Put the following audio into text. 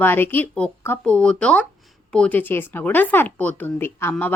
వారికి ఒక్క పువ్వుతో పూజ చేసినా కూడా సరిపోతుంది. అమ్మవారి.